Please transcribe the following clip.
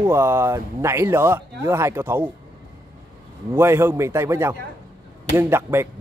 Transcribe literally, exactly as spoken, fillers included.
Uh, nảy lửa giữa hai cầu thủ quê hương miền Tây với nhau, nhưng đặc biệt.